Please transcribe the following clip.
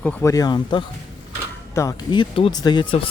Варіантах. Так, і тут, здається,